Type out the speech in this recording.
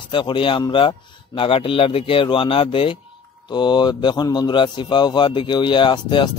আস্তে করিয়া আমরা নাগাটিল্লার দিকে রওনা দেই। তো দেখুন বন্ধুরা, সিফা উফার দিকে হইয়া আস্তে আস্তে।